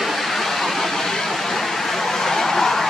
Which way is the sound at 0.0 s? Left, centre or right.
Centre.